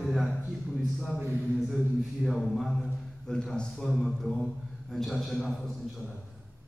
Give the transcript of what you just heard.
Chipului slavei lui Dumnezeu din firea umană îl transformă pe om în ceea ce n-a fost niciodată.